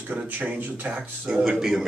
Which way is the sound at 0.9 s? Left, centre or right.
Centre.